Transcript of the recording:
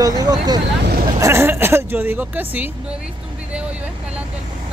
Yo digo que sí. No he visto un video yo escalando el volcán.